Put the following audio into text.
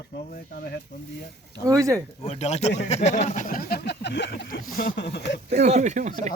কানে হেডফোন দিয়ে। ওই যে। ও ডালাইতে।